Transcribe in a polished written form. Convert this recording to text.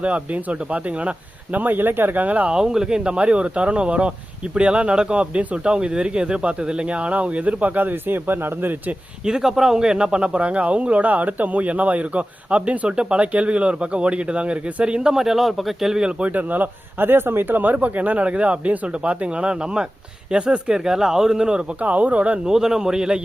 அப்படின்னு சொல்லிட்டு பார்த்தீங்கன்னா நம்ம இலக்கியா இருக்காங்களா, அவங்களுக்கு இந்த மாதிரி ஒரு தருணம் வரும், இப்படியெல்லாம் நடக்கும் அப்படின்னு சொல்லிட்டு அவங்க இது வரைக்கும் எதிர்பார்த்தது இல்லைங்க. ஆனால் அவங்க எதிர்பார்க்காத விஷயம் இப்போ நடந்துருச்சு. இதுக்கப்புறம் அவங்க என்ன பண்ண போறாங்க, அவங்களோட அடுத்த மூவ் என்னவா இருக்கும் அப்படின்னு சொல்லிட்டு பல கேள்விகள் ஒரு பக்கம் ஓடிக்கிட்டு தாங்க இருக்கு. சரி, இந்த மாதிரியெல்லாம் ஒரு பக்கம் கேள்விகள் போயிட்டு இருந்தாலும் அதே சமயத்தில் மறுபக்கம் என்ன நடக்குது அப்படின்னு சொல்லிட்டு பார்த்தீங்கன்னா நம்ம எஸ்எஸ்கே இருக்கார்ல, அவர் இருந்துன்னு ஒரு பக்கம் அவரோட நூதன முறையில்.